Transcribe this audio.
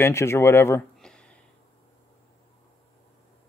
Inches or whatever.